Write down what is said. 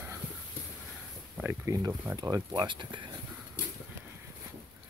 Make window metal and plastic.